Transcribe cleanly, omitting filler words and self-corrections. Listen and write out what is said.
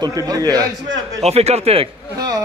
Publier. او في كارتيك.